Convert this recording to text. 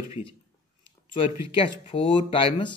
پھِرِ۔ ژورِ پھِرِ کیٛاہ چھُ؟ 4 ٹایمٕز۔